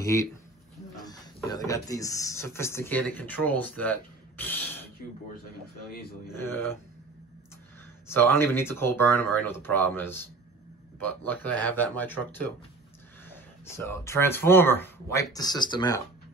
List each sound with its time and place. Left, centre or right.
0.0 s speech: centre
5.9 s speech: left
6.3 s speech: centre
8.1 s speech: centre
13.7 s speech: centre